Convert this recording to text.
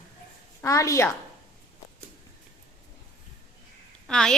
Alia.